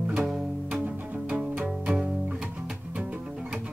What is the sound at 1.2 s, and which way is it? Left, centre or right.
Music, centre.